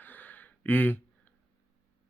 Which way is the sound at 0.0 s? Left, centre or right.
Left.